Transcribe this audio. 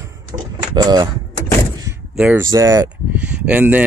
There's that. And then